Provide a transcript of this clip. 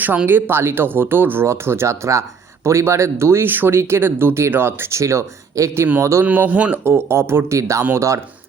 সঙ্গে পালিত হতো রথযাত্রা। পরিবারের দুই শরিকের দুটি রথ ছিল, একটি মদনমোহন ও অপরটি দামোদর।